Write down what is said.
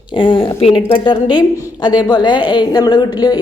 Peanut ബട്ടറിന്റെയും അതേപോലെ നമ്മുടെ വീട്ടിൽ.